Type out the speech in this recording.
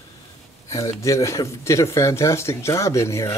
And it did a fantastic job in here.